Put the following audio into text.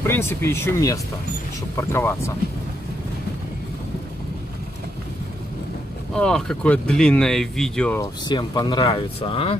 В принципе, ищу место, чтобы парковаться. Ох, какое длинное видео, всем понравится, а?